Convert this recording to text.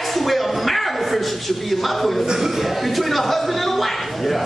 That's the way a marital friendship should be, in my point of view, between a husband and a wife. Yeah.